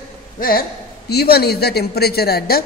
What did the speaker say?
Where T1 is the temperature at the